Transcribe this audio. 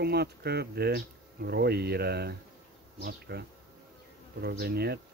O matcă de roire, matcă provenientă.